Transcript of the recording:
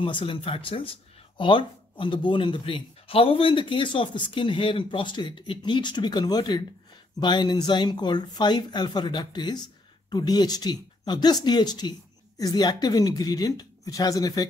Muscle and fat cells, or on the bone and the brain. However, in the case of the skin, hair and prostate, it needs to be converted by an enzyme called 5-alpha reductase to DHT. Now this DHT is the active ingredient which has an effect.